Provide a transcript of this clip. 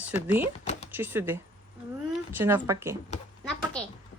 Сюди чи сюди? Чи навпаки? Навпаки.